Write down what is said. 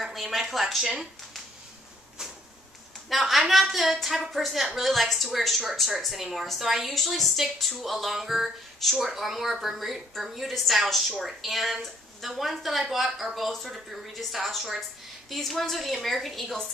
Currently in my collection. Now, I'm not the type of person that really likes to wear short shirts anymore, so I usually stick to a longer short or more Bermuda style short, and the ones that I bought are both sort of Bermuda style shorts. These ones are the American Eagle.